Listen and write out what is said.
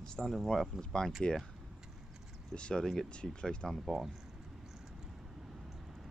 I'm standing right up on this bank here, just so I don't get too close down the bottom.